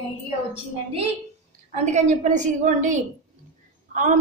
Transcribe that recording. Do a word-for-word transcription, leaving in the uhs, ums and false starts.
Idea వచ్చిందండి. అందుకని చెప్పనేసి ఇదిగోండి.